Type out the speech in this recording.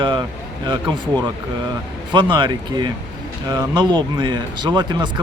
Конфорок, фонарики, налобные, желательно с.